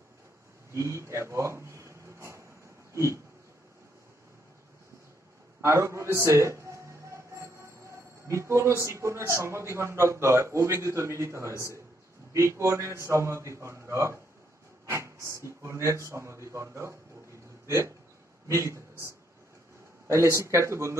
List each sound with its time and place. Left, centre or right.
0.7 s speech: right
2.9 s a sound: right
5.6 s music: right
8.3 s a man's voice: right